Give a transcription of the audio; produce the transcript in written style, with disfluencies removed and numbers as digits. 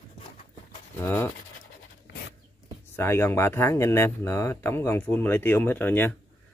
Đó. Xài gần 3 tháng nha anh em. Đó, trống gần full lithium hết rồi nha.